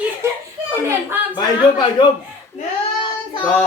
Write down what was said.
คุณเห็นภาพ ไปยุบไปยุบ หนึ่งสอง